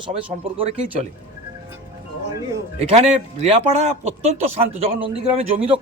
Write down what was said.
সবাই সম্পর্ক রেখেই চলে। এখানে রেয়াপাড়া অত্যন্ত শান্ত। যখন নন্দীগ্রামে জমি।